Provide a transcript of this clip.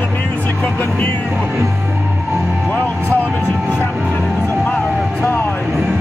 The music of the new World Television Champion. It was a matter of time.